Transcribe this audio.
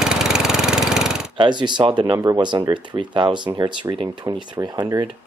As you saw, the number was under 3,000. Here it's reading 2,300.